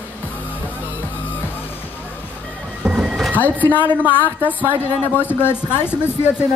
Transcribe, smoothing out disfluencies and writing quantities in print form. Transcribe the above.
Halbfinale Nummer 8, das zweite Rennen der Boys and Girls 13 bis 14.